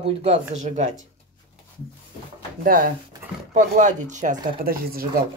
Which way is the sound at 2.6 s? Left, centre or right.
Right.